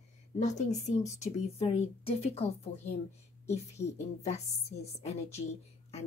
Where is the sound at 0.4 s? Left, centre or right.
Left.